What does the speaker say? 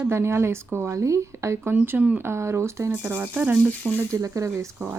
ధనియాలు వేసుకోవాలి. అవి కొంచెం రోస్ట్ అయిన తర్వాత 2 స్పూన్ల జీలకర్ర వేసుకోవాలి.